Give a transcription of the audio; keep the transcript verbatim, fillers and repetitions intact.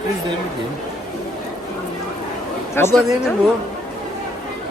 Biz ne bileyim. Abla nenin bu?